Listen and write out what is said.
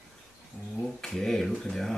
Okay, look at that.